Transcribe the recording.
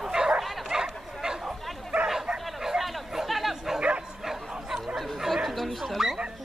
Faute dans le slalom.